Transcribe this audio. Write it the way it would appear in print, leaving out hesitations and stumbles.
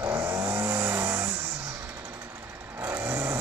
(no speech)